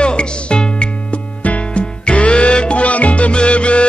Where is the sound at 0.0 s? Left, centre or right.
Centre.